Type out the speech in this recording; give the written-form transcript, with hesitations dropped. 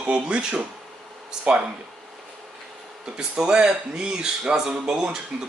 По обличчю в спаррингі, то пістолет, ніж, газовий балончик не.